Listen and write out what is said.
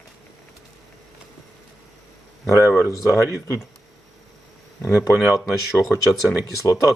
Реверс взагалі тут непонятно що, хоча це не кислота.